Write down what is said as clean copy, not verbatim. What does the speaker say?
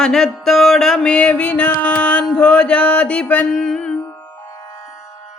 ാനത്തോടമേവിനാൻ ഭോജാധിപൻ.